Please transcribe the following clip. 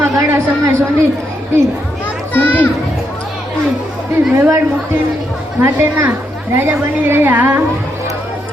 ગાળા સમય સુધી મેવાડ મુક્તિ માટેના રાજા બની રહ્યા. આ.